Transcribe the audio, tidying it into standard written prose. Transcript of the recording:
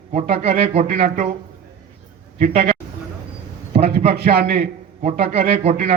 కొట్టకనే కొట్టినట్టు, తిట్టక ప్రతిపక్షాన్ని కొట్టకనే కొట్టినట్టు.